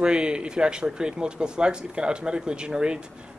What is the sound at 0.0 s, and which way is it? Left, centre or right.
Speech, centre.